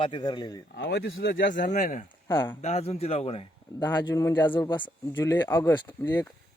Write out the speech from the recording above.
माती धरलेली. आवाजी सुद्धा जास्त झालं नाही ना. 10 जूनची लागवड आहे. 10 जून म्हणजे आज जवळपास जुलै, ऑगस्ट, म्हणजे एक.